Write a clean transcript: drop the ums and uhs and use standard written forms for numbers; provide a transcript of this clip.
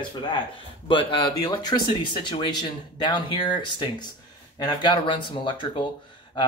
For that. But the electricity situation down here stinks, and I've got to run some electrical.